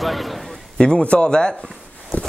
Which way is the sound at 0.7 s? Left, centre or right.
Centre.